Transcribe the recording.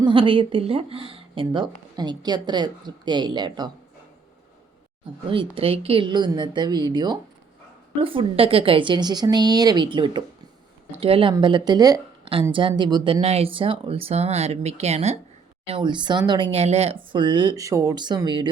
അറിയത്തില്ല. എന്തോ എനിക്കത്ര തൃപ്തിയായില്ല കേട്ടോ. അപ്പോൾ ഇത്രയൊക്കെ ഉള്ളൂ ഇന്നത്തെ വീഡിയോ. നമ്മൾ ഫുഡൊക്കെ കഴിച്ചതിന് ശേഷം നേരെ വീട്ടിൽ വിട്ടു. ആറ്റുകാൽ അമ്പലത്തിൽ 5-ാം തീയതി ബുധനാഴ്ച ഉത്സവം ആരംഭിക്കുകയാണ്. ഉത്സവം തുടങ്ങിയാൽ ഫുൾ ഷോർട്സും വീഡിയോ.